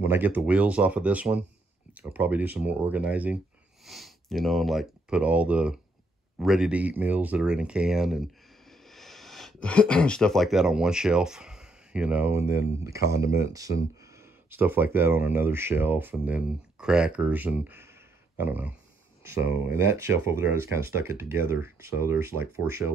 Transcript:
When I get the wheels off of this one, I'll probably do some more organizing, you know, and like put all the ready to eat meals that are in a can and stuff like that on one shelf, you know, and then the condiments and stuff like that on another shelf, and then crackers and I don't know. So, and that shelf over there, I just kind of stuck it together. So there's like four shelves.